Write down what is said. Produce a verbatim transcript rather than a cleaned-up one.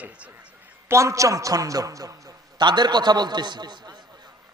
পঞ্চম খণ্ড, তাদের কথা বলতেছি।